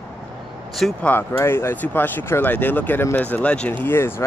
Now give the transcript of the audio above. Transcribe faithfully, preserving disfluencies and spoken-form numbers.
Tupac, right? Like Tupac Shakur, like they look at him as a legend. He is, right?